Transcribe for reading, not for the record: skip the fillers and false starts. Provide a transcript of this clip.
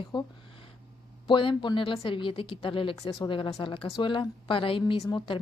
Pueden poner la servilleta y quitarle el exceso de grasa a la cazuela para ahí mismo terminar.